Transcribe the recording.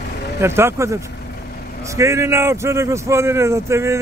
Jel tako, dečko? Skini naočare, gospodine, da te vidim.